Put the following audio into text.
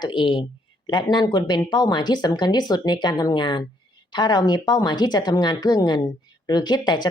ตัวเอง และนั่นควรเป็นเป้าหมายที่สำคัญที่สุดในการทำงาน ถ้าเรามีเป้าหมายที่จะทำงานเพื่อเงิน หรือคิดแต่จะ